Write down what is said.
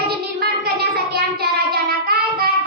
निर्माण करण्यासाठी आमच्या राजांना काय काय?